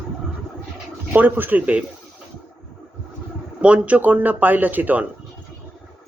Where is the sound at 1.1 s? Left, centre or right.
Right.